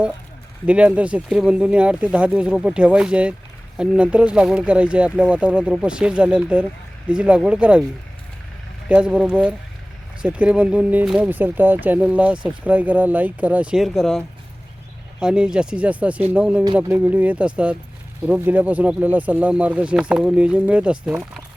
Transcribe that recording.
दिल्यानंतर शेतकरी बंधूंनी 8 ते 10 दिवस रोपं ठेवायची आहेत आणि नंतरच लागवड करायची आहे. आपल्या वातावरणात रोपं सेट झाल्यानंतर त्याची लागवड करावी. त्याचबरोबर शेतकरी बंधूंनी न विसरता चॅनलला सबस्क्राईब करा, लाईक करा, शेअर करा आणि जास्तीत जास्त असे नवनवीन आपले व्हिडिओ येत असतात. रोप दिल्यापासून आपल्याला सल्ला, मार्गदर्शन, सर्व नियोजन मिळत असतं.